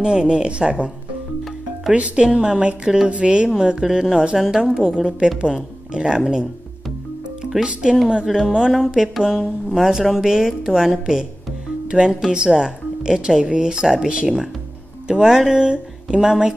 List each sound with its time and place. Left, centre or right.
0.0 s speech: centre
2.0 s a woman's voice: right
2.2 s a woman's voice: centre
7.4 s speech: centre
15.5 s speech: centre